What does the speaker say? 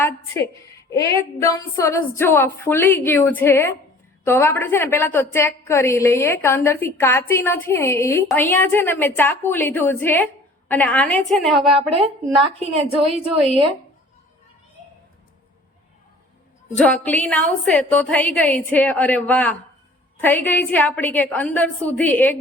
છે એકદમ સરસ, જો આ ફૂલી ગયું છે. તો હવે આપણે છે ને પહેલા તો ચેક કરી લઈએ કે અંદરથી કાચી નથી ને એ. અહીંયા છે ને મેં ચાકુ લીધું છે અને આને છે ને હવે આપણે નાખીને જોઈ જોઈએ. જો આ ક્લીન આવશે તો થઈ ગઈ છે. અરે વાહ, થઈ ગઈ છે આપણી કેક અંદર સુધી. એક.